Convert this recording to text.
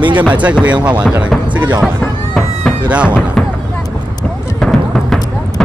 们应该买这个烟花玩，这个就好玩，这个太好玩了。